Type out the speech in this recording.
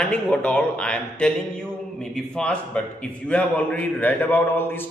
What all I am telling you may be fast, but if you have already read about all these